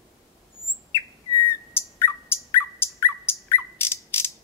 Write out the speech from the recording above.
(no speech)